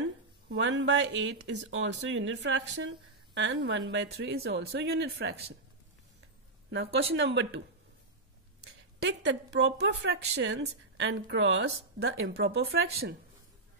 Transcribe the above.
1 by 8 is also unit fraction and 1 by 3 is also unit fraction. Now question number 2. Take the proper fractions and cross the improper fraction.